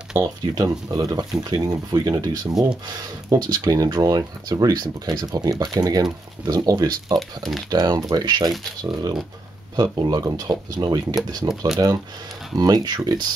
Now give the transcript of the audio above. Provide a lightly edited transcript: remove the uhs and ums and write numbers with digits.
After you've done a load of vacuum cleaning and before you're going to do some more. Once it's clean and dry, it's a really simple case of popping it back in again. There's an obvious up and down the way it's shaped, so there's a little purple lug on top. There's no way you can get this in upside down. Make sure it's